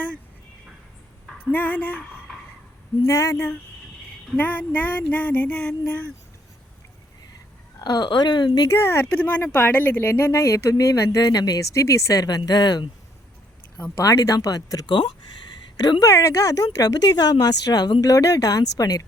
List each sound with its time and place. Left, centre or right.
1.5 s a sound: left
3.1 s speech: left
4.4 s a sound: left
7.8 s speech: left
8.7 s speech: left
11.7 s speech: left
13.9 s speech: left
18.1 s speech: left